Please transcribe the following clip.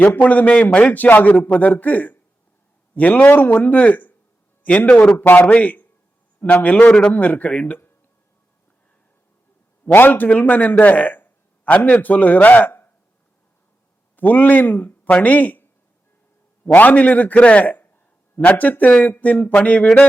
எப்பொழுதுமே மகிழ்ச்சியாக இருப்பதற்கு எல்லோரும் ஒன்று என்ற ஒரு பார்வை நாம் எல்லோரிடமும் இருக்க வேண்டும். வால்ட் வில்மன் என்ற அறிஞர் சொல்லுகிறார், புல்லின் பனி வானில் இருக்கிற நட்சத்திரத்தின் பணியை விட